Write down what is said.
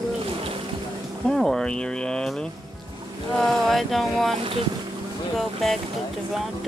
How are you, Yaeli? Oh, I don't want to go back to Toronto.